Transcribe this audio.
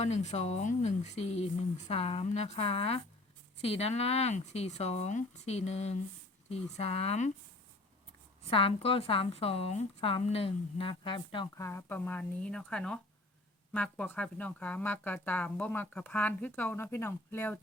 12 14 13 นะคะ 4ด้านล่าง 42 41 43 3ก็32 31นะคะพี่น้องคะประมาณนี้เนาะค่ะเนาะ มักบ่ค่ะพี่น้องคะมักกะตามบ่มักกะผ่านคือเก่าเนาะพี่น้องแล้ว